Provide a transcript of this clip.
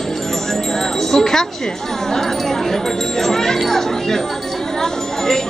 Go catch it.